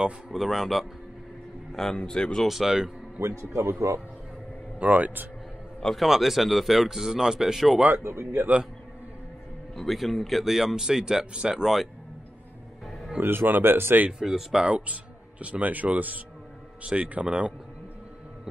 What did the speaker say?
Off with a roundup, and it was also winter cover crop. Right, I've come up this end of the field because there's a nice bit of short work that we can get the seed depth set right. We'll just run a bit of seed through the spouts just to make sure there's seed coming out.